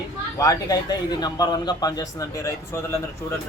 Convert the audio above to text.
వాటికైతే ఇది నెంబర్ 1గా పనిచేస్తుందండి. రైతు సోదరులందరూ చూడండి.